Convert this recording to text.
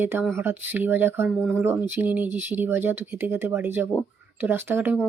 যেতে আমার হঠাৎ সিঁড়ি ভাজা খাওয়ার মন হলো, আমি চিনে নিয়েছি সিঁড়ি ভাজা। তো খেতে খেতে বাড়ি যাব। তো রাস্তাঘাটে আমি।